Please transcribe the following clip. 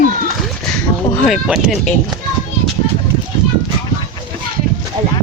โอ้ยปวดเส้นเอ็น